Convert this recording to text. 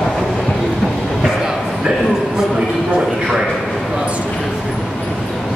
Then move quickly to board the train.